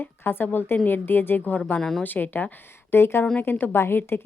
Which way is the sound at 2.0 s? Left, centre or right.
Left.